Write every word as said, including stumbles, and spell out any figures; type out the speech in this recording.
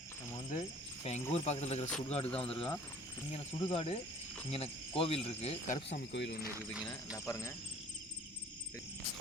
நம்ம வந்து இப்போ எங்கள் ஊர் பக்கத்தில் இருக்கிற சுடுகாடு தான் வந்திருக்கோம். இங்கே சுடுகாடு, இங்கே கோவில் இருக்குது, கருப்புசாமி கோவில் ஒன்று இருக்குது இங்கே. இந்த பாருங்கள்.